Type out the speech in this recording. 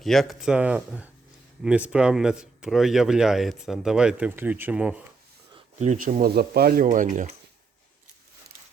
Як ця несправність проявляється? Давайте включимо запалювання.